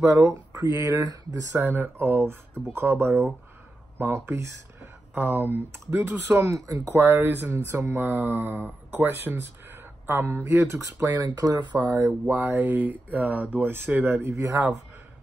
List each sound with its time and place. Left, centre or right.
0.0 s speech: right
1.6 s speech: right
3.1 s speech: centre
4.0 s speech: right
11.2 s speech: right
11.7 s speech: right
14.2 s speech: right